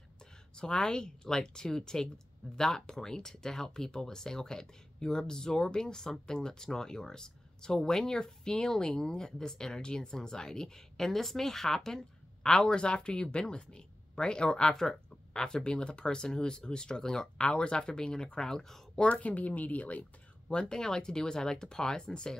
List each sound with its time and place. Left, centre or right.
0.6 s speech: left
11.0 s a woman's voice: centre
12.7 s speech: left; by 18.8 s centre
19.2 s speech: left
20.4 s speech: left